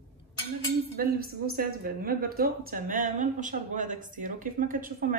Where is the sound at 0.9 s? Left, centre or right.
Right.